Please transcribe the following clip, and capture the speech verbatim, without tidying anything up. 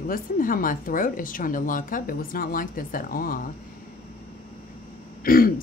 Listen to how my throat is trying to lock up. It was not like this at all.